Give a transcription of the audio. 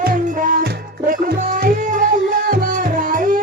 Rakhumai Vallabha.